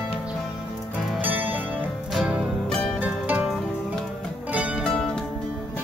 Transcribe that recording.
(no speech)